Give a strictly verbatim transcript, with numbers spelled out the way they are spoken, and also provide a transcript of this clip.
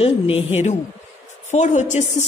Nehru. Four হচ্ছে।